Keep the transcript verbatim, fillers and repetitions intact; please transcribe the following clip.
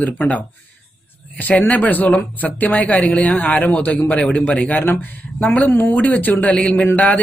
എതിർപ്പുണ്ടാവും. പക്ഷെ എന്നെ അപേക്ഷിച്ചോളം സത്യമായ കാര്യങ്ങൾ ഞാൻ ആരെ മുഖത്തേക്കും പറയും, എവിടെയും പറയും. കാരണം നമ്മൾ മൂടി വെച്ചുകൊണ്ട് അല്ലെങ്കിൽ മിണ്ടാതെ.